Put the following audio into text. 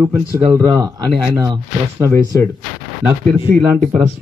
నిరూపించగలరా అని ఆయన ప్రశ్న వేశాడు. నాకు తెలిసి ఇలాంటి ప్రశ్న.